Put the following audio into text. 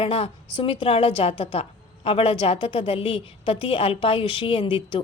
ಸುಮಿತ್ರಾಳ ಜಾತಕ. ಅವಳ ಜಾತಕದಲ್ಲಿ ಪತಿ ಅಲ್ಪಾಯುಷಿ ಎಂದಿತ್ತು.